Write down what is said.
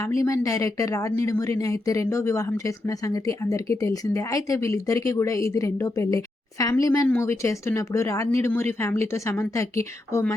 Family man director Raj నిడిమోరుని అయితే రెండో వివాహం చేసుకున్న సంగతి అందరికీ తెలిసిందే. అయితే వీళ్ళిద్దరికీ కూడా ఇది రెండో పెళ్ళే. Family man movie చేస్తున్నప్పుడు రాజ్ నిడుమోరు ఫ్యామిలీతో సమంతకి ఓ